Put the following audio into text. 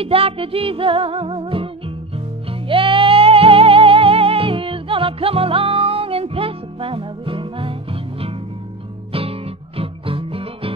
Dr. Jesus, yeah, is gonna come along and pacify my weary mind.